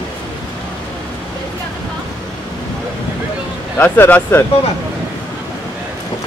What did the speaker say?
Raj sir, Raj sir.